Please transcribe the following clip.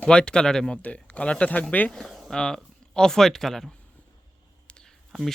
White কালারের মধ্যে কালারটা থাকবে off white colour. আমি।